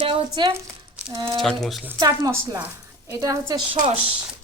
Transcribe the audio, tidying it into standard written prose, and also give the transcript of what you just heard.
এটা হচ্ছে চাট মশলা। চাট মশলা। এটা হচ্ছে সস।